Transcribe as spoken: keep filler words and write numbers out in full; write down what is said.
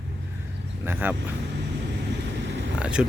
นะครับ อ่าชุด